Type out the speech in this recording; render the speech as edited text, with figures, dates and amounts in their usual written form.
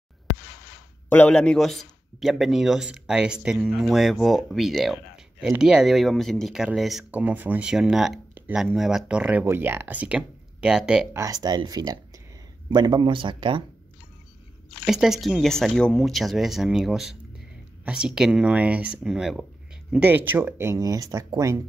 Hola, hola amigos, bienvenidos a este nuevo video. El día de hoy vamos a indicarles cómo funciona la nueva torre Booyah, así que quédate hasta el final. Bueno, vamos acá. Esta skin ya salió muchas veces, amigos, así que no es nuevo. De hecho, en esta cuenta